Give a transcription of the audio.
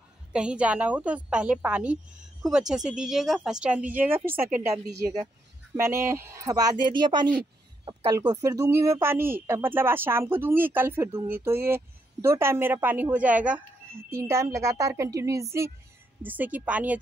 कहीं जाना हो तो पहले पानी खूब अच्छे से दीजिएगा, फर्स्ट टाइम दीजिएगा, फिर सेकंड टाइम दीजिएगा। मैंने अब आज दे दिया पानी, अब कल को फिर दूंगी मैं पानी, मतलब आज शाम को दूंगी, कल फिर दूंगी। तो ये 2 टाइम मेरा पानी हो जाएगा, 3 टाइम लगातार कंटिन्यूसली, जिससे कि पानी।